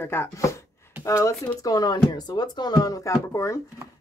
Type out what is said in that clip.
Cap. Let's see what's going on here. So what's going on with Capricorn?